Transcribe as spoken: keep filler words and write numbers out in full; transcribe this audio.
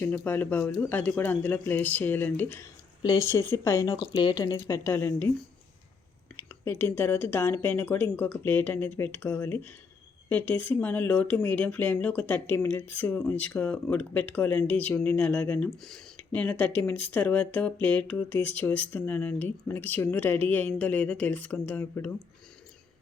జున్నుపాలు బౌలు అది కూడా అందులో ప్లేస్ చేయాలండి. ప్లేస్ చేసి పైన ఒక ప్లేట్ అనేది పెట్టాలండి. పెట్టిన తర్వాత దానిపైన కూడా ఇంకొక ప్లేట్ అనేది పెట్టుకోవాలి. పెట్టేసి మనం లో టు మీడియం ఫ్లేమ్లో ఒక థర్టీ మినిట్స్ ఉంచుకో ఉడకబెట్టుకోవాలండి జున్నుని. అలాగను నేను థర్టీ మినిట్స్ తర్వాత ప్లేటు తీసి చూస్తున్నానండి. మనకి జున్ను రెడీ అయిందో లేదో తెలుసుకుందాం ఇప్పుడు.